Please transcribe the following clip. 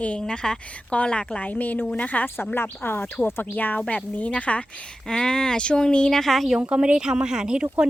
เองนะคะ ก็หลากหลายเมนูนะคะสำหรับถั่วฝักยาวแบบนี้นะคะ ช่วงนี้นะคะยงก็ไม่ได้ทำอาหารให้ทุกคน